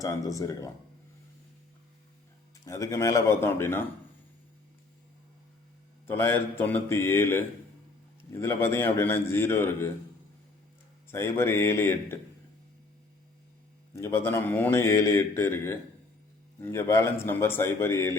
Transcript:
Chances இருக்கலாம். அதுக்கு மேலே பார்த்தோம் அப்படின்னா 997. இதில் பார்த்தீங்க அப்படின்னா 0 இருக்குது. 078. இங்கே பார்த்தோன்னா 378 இருக்குது. இங்கே பேலன்ஸ் நம்பர் 07.